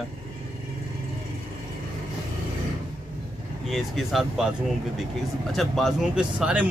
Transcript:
ये इसके साथ बाजुओं के देखिए, अच्छा बाजुओं के सारे।